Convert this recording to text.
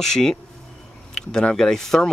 Sheet. Then I've got a thermal